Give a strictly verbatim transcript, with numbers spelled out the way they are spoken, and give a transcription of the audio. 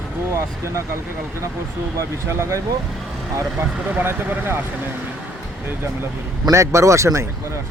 আসবো আজকে না কালকে, কালকে না পরশু, বা ভিসা লাগাইবো, আর পাসপোর্টও বানাইতে পারে না, আসে না এমনি। এই ঝামেলা করে। মানে একবারও আসে নাই? একবারে আসে।